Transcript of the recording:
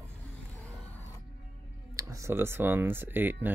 So this one's $8.99.